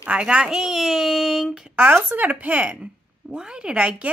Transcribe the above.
I got ink. I also got a pin. Why did I get